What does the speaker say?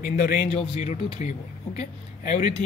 in the range of 0 to 3 volt. Okay, everything.